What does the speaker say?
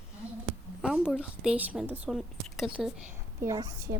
Ama burası değişmedi. Sonra üst katı biraz şey.